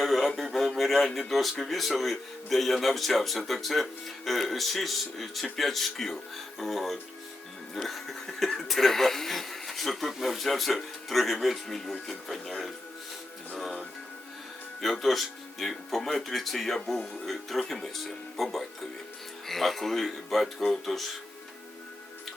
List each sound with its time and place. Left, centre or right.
0.0 s speech: centre